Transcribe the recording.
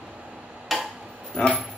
Đó.